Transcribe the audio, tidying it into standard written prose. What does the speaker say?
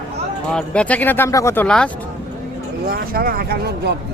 আর বেচা কিনার দামটা কত লাস্ট? 58 জব।